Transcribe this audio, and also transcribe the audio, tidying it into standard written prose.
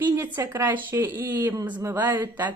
Піняться краще і змивають так.